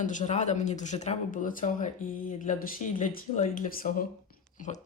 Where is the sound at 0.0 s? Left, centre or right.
Left.